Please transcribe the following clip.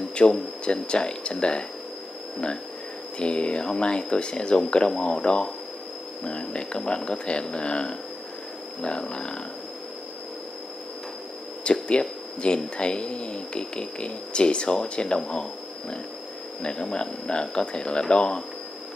Chung, chân chạy, chân đề. Đấy. Thì hôm nay tôi sẽ dùng cái đồng hồ đo. Đấy, để các bạn có thể là trực tiếp nhìn thấy cái chỉ số trên đồng hồ. Đấy, để các bạn có thể là đo.